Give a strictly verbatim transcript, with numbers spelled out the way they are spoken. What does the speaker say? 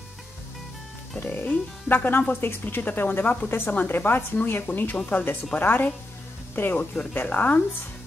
trei. Dacă n-am fost explicită pe undeva, puteți să mă întrebați, nu e cu niciun fel de supărare. trei ochiuri de lanț.